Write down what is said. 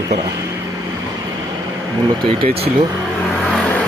করা। মূলত এটাই ছিল।